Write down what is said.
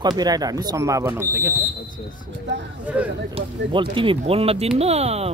Copyright हान्ने सम्भावना हुन्छ क्या। तिमी बोल्न दिन्न।